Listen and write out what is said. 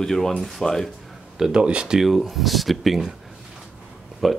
2015, the dog is still sleeping, but